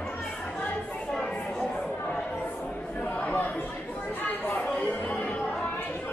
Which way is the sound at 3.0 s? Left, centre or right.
Left.